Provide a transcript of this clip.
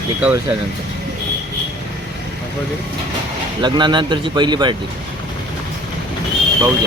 एका वर्षानंतर, लग्नानंतरची पहिली पार्टी भाऊच्या.